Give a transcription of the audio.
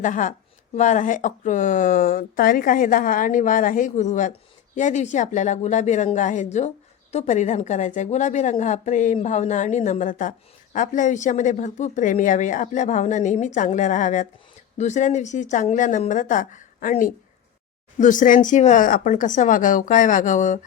10 वार आहे, तारीख आहे 10 आणि वार आहे गुरुवार. या दिवशी आपल्याला गुलाबी रंग आहे जो तो परिधान करायचा आहे. गुलाबी रंग हा प्रेम, भावना आणि नम्रता. आपल्या आयुष्यामध्ये भरपूर प्रेम यावे, आपल्या भावना नेहमी चांगल्या राहाव्यात, दुसऱ्यांविषयी चांगल्या नम्रता आणि दुसऱ्यांशी आपण कसं वागावं, काय वागावं.